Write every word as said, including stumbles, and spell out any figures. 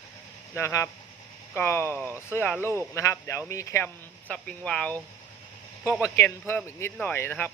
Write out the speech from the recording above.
นะครับ ก็เสื้อลูกนะครับ เดี๋ยวมีแคมสปริงวาล พวกประเก็นเพิ่มอีกนิดหน่อยนะครับ